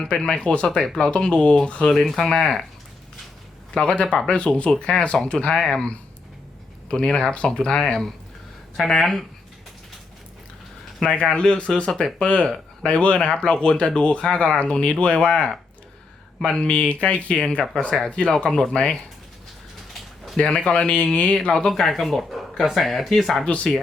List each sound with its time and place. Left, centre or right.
0.0 s speech: centre
2.0 s speech: centre
3.8 s speech: centre
5.5 s speech: centre
6.8 s speech: centre
11.0 s speech: centre
20.4 s speech: left
21.7 s speech: centre